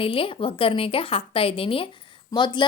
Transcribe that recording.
ಇಲ್ಲಿ ಒಗ್ಗರಣೆಗೆ ಹಾಕ್ತಾ ಇದ್ದೀನಿ. ಮೊದಲು.